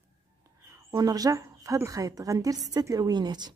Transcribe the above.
ونرجع في هذا الخيط غندير 6 العوينات.